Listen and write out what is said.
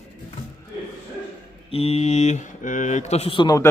I ktoś usunął.